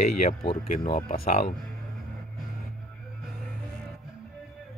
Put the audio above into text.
Ella porque no ha pasado.